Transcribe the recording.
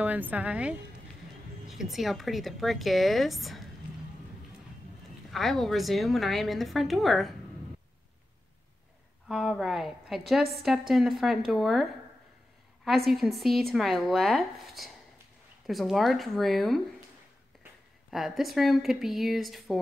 Go inside. You can see how pretty the brick is. I will resume when I am in the front door. All right, I just stepped in the front door. As you can see to my left, there's a large room. This room could be used for